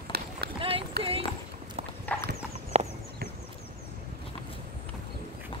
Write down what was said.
19.